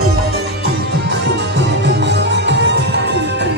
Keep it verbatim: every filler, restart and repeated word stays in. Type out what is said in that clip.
(no speech)